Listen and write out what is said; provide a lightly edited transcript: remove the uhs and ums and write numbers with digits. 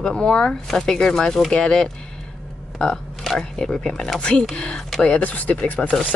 Bit more, so I figured might as well get it. Oh, sorry, I need to repaint my nails. But yeah, this was stupid expensive.